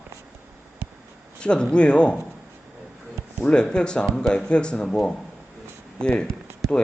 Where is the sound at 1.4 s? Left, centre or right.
Centre.